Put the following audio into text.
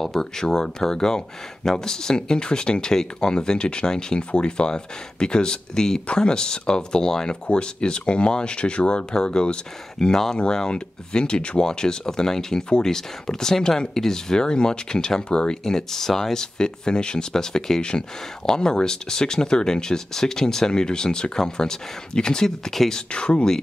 Girard-Perregaux. Now this is an interesting take on the vintage 1945 because the premise of the line, of course, is homage to Girard-Perregaux's non-round vintage watches of the 1940s, but at the same time it is very much contemporary in its size, fit, finish, and specification. On my wrist, 6 1/3 inches, 16 centimeters in circumference, you can see that the case truly